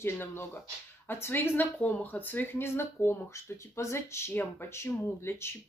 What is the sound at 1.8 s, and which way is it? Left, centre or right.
Speech, left.